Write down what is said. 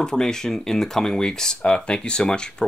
Information in the coming weeks. Thank you so much for